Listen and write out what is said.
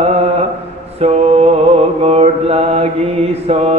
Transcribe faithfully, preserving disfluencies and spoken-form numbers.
सगट लागीं.